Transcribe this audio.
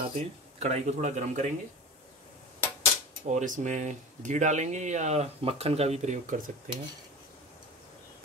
बनाते हैं। कढ़ाई को थोड़ा गर्म करेंगे और इसमें घी डालेंगे या मक्खन का भी प्रयोग कर सकते हैं।